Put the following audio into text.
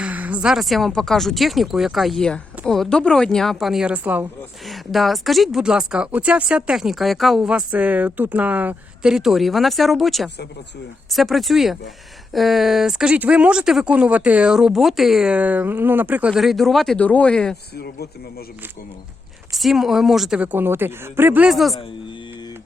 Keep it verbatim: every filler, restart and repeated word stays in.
Зараз я вам покажу техніку, яка є. О, доброго дня, пан Ярослав. Да, скажіть, будь ласка, оця вся техніка, яка у вас е, тут на території, вона вся робоча? Все працює. Все працює? Е, скажіть, ви можете виконувати роботи, е, ну, наприклад, грейдерувати дороги? Всі роботи ми можемо виконувати. Всі м- можете виконувати. І Приблизно грейдерування, і